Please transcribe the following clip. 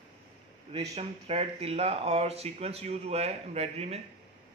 रेशम, थ्रेड, तिल्ला और sequence use हुआ है एम्ब्रॉयडरी में।